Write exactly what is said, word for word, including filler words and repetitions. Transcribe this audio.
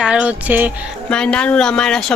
আর হচ্ছে মায়ের নানুরা, মায়েরা সব।